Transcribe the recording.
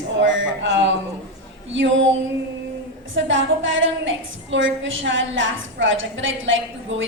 Or yung Sadako, parang na-explore ko siya last project, but I'd like to go.